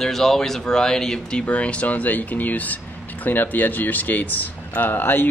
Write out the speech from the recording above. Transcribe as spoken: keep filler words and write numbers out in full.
There's always a variety of deburring stones that you can use to clean up the edge of your skates. Uh, I